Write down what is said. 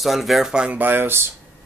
On verifying BIOS.